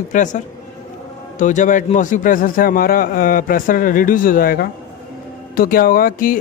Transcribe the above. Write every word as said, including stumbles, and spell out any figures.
Pressure. तो जब atmospheric pressure से हमारा प्रेशर रिड्यूस हो जाएगा तो क्या होगा कि।